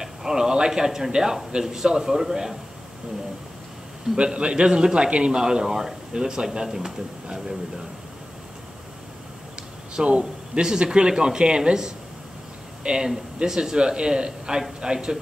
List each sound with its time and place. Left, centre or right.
0.0 s a man's voice: centre
4.2 s a man's voice: right; by 7.5 s centre
9.9 s speech: right
12.8 s speech: right